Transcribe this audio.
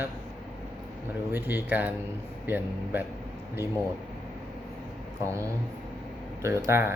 มาดูวิธีการเปลี่ยนแบตรีโมท ของ Toyota.